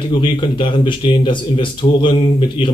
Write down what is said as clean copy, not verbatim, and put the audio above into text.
Kategorie könnte darin bestehen, dass Investoren mit ihrem